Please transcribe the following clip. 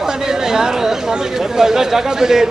ಜಾಗ ಬಿಡಿ.